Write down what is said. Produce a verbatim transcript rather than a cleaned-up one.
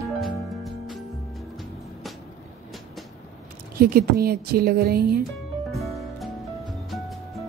ये कितनी अच्छी लग रही हैं।